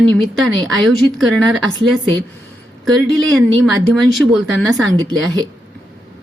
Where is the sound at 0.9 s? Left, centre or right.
Centre.